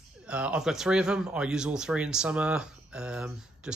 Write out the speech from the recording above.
I've got three of them. I use all three in summer. Just